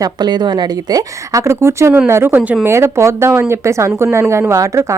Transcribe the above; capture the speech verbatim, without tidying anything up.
చెప్పలేదు అని అడిగితే అక్కడ కూర్చొని ఉన్నారు. కొంచెం మీద పోద్దాం అని చెప్పేసి అనుకున్నాను కానీ వాటర్.